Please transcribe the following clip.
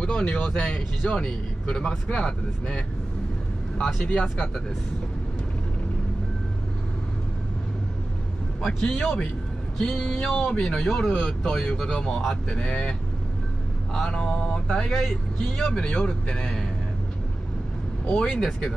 国道2号線、非常に車が少なかったですね。走りやすかったです。まあ、金曜日の夜ということもあってね、大概金曜日の夜ってね、多いんですけど。